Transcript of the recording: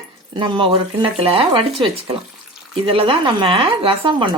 நம்ம ஒரு கிண்ணத்தில் வடித்து வச்சுக்கலாம். இதில் தான் நம்ம ரசம் பண்ண.